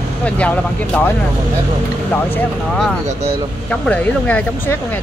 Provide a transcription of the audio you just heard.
Cái bình dầu là bằng kim loại nè. Kim loại sét nó. Chống rỉ luôn nha, chống sét luôn nha.